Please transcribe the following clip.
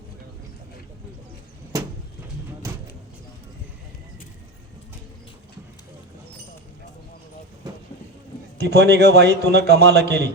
तिफनी ग बाई तुन कमाल केली.